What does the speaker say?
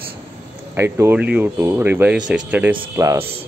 I told you to revise yesterday's class.